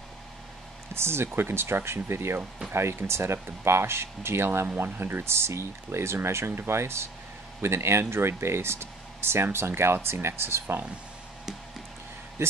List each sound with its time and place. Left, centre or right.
0.9 s speech: right